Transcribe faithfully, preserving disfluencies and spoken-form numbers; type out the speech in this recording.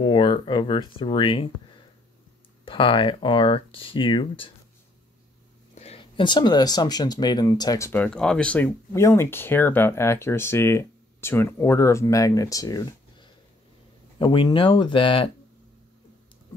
Four over three pi r cubed. And some of the assumptions made in the textbook, obviously we only care about accuracy to an order of magnitude. And we know that